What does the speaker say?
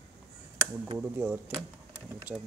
Would go to the earth thing, which I've